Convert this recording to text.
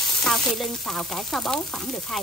Sau khi Linh xào cải xà bấu khoảng được 2.